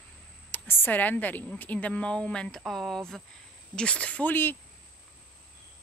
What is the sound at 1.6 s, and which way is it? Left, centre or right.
A woman's voice, left.